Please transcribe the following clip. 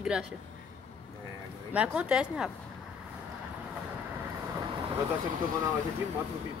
Graça. É, agora Mas acontece, né, Rafa? Eu tô achando que eu vou na loja de moto, meu filho.